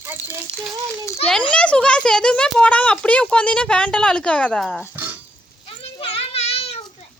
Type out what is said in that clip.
என்ன சுகாஸ், எதுவுமே போடாம அப்படியே உட்காந்தீங்கன்னா பேண்டெல்லாம் அழுக்காகாதா?